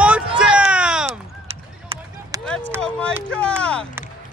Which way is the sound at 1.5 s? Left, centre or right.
Centre.